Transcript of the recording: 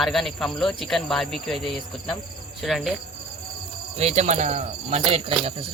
Organic ఫామ్లో chicken barbecue అయితే చేసుకుంటున్నాం. చూడండి, ఇవైతే మన మంట పెట్టుకున్నాం కదా ఫ్రెండ్స్.